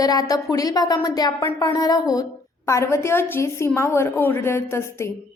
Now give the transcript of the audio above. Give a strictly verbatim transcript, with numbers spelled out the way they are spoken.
तर आता पुढील भागामध्ये आपण पाहणार आहोत, पार्वती आजी सीमावर ओरडत असते.